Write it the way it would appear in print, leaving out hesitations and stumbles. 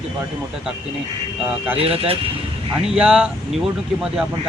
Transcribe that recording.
Party मोठ्या ताकदीने कार्यरत आहेत आणि या निवडणुकीमध्ये आपण.